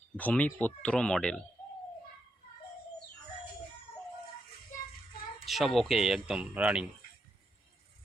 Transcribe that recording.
ভূমিপুত্র model, সব ওকে, একদম running.